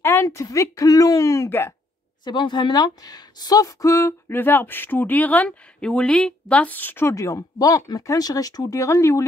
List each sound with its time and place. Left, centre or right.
0.0 s speech: left
2.2 s speech: left
7.1 s speech: left
7.5 s speech: left